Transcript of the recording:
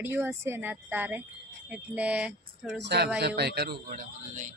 પડ્યું હશે ને અત્યારે, એટલે થોડુંક જવાય એવું. સાફ સફાઈ કરવું પડે બધું જઈને.